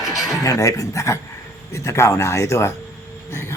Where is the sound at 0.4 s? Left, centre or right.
Left.